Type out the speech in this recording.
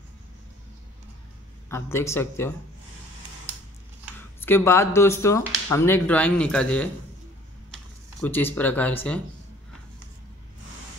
आप देख सकते हो। उसके बाद दोस्तों हमने एक ड्राइंग निकाली है कुछ इस प्रकार से।